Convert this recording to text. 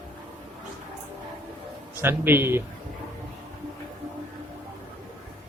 ชั้นบี